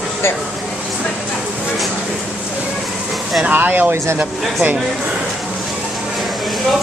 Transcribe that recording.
There. And I always end up paying.